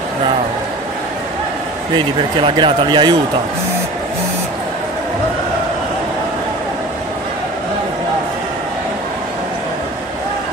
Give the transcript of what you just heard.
Bravo. Vedi perché la grata li aiuta.